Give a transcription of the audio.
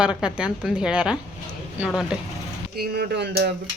ಬರಕತ್ತೆ ಅಂತಂದು ಹೇಳ್ಯಾರ. ನೋಡೋಣ್ರಿ. ಈಗ ನೋಡ್ರಿ, ಒಂದು.